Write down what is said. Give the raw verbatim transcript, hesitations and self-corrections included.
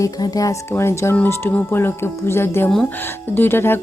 এখানে আজকে মানে জন্মাষ্টমী উপলক্ষে পূজা দেবো। দুইটা ঠাকুর।